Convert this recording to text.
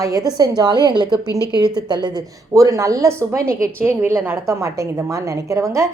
எது செஞ்சாலும் எங்களுக்கு பின்னுக்கு இழுத்து தள்ளுது, ஒரு நல்ல சுப நிகழ்ச்சியே எங்கள் வீட்டில் நடக்க மாட்டேங்குதுமான்னு நினைக்கிறவங்க.